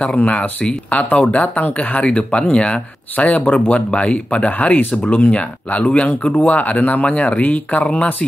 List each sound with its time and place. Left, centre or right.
0.0 s speech: left